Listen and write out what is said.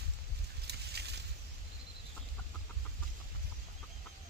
(no speech)